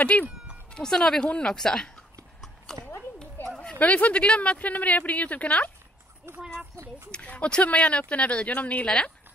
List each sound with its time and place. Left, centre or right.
0.0 s speech: left
0.7 s a woman's voice: centre
2.4 s horse: centre
3.4 s a sound: left
3.8 s a woman's voice: left
6.3 s a child's voice: right
7.1 s a woman's voice: left
8.8 s a woman's voice: centre